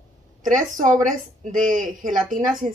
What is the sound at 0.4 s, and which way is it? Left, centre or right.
A woman's voice, right.